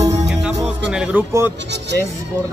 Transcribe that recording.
Aquí andamos con el grupo Desbordante.